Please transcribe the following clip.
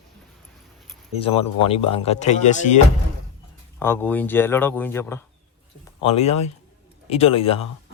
એ તમારું પાણી બાંગા થઈ જશે. હા, ગોવિંદજી લડો, ગોવિંદજી આપણે ઓન લઈ જાવ, ઈ જો લઈ જા. હા.